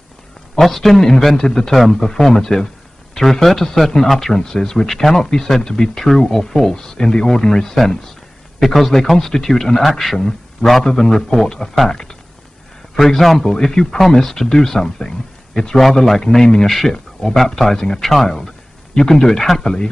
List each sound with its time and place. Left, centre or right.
0.6 s a man's voice: centre
10.8 s speech: centre
12.9 s a man's voice: centre
13.4 s a man's voice: centre